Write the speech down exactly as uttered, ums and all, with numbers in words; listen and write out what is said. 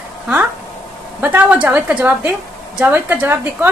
हाँ बताओ, वो जावेद का जवाब दे, जावेद का जवाब दे। कौन?